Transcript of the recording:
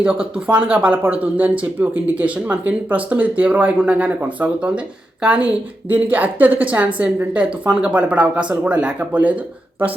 ఇది ఒక తుఫాన్గా బలపడుతుంది అని చెప్పి ఒక ఇండికేషన్ మనకి. ప్రస్తుతం ఇది తీవ్రవాయుగుండంగానే కొనసాగుతోంది. కానీ దీనికి అత్యధిక ఛాన్స్ ఏంటంటే తుఫాన్గా బలపడే అవకాశాలు కూడా లేకపోలేదు. ప్రస్తుతం.